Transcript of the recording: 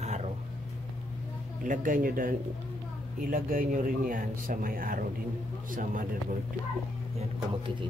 Arrow. Ilagay nyo rin yan sa may arrow din sa motherboard. Yan, kung makikita.